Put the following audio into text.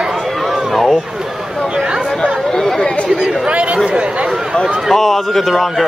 No. You leaned right into it. Oh, I was looking at the wrong girl.